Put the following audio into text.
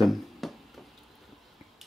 Them.